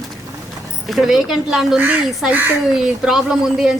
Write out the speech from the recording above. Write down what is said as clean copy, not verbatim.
ఇక్కడ vacant land ఉంది, ఈ సైట్ ఈ ప్రాబ్లం ఉంది అని.